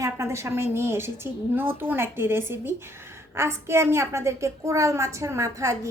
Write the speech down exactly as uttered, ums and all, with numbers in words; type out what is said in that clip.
আপনাদের সামনে নিয়ে এসেছি নতুন একটি রেসিপি। আজকে আমি আপনাদেরকে কোরাল মাছের মাথা দিয়ে।